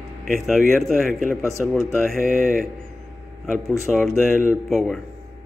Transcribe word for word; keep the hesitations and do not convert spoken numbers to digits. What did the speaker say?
Está abierto, es el que le pasa el voltaje al pulsador del power.